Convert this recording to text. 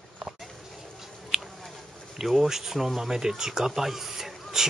良質の豆で自家焙煎。